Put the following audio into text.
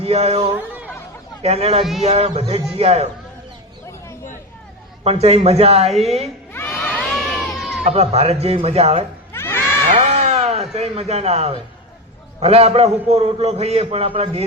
જી આવ્યો, કેનેડા જી આવ્યો, બધે જી આવ્યો, પણ ત્યાં મજા આવી? આપણા ભારત જેવી મજા આવે? હા, કઈ મજા ના આવે. ભલે આપણે હુકો રોટલો ખાઈએ, પણ આપણા દેશ.